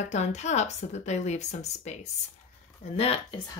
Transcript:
On top so that they leave some space. And that is how.